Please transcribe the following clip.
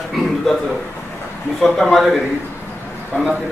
दुधाचं मी स्वतः माझ्या घरी 50 लिटर.